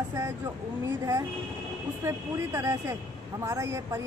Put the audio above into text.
है, जो उम्मीद है, उस पर पूरी तरह से हमारा ये।